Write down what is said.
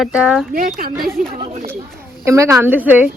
এমরা কান্দেছে।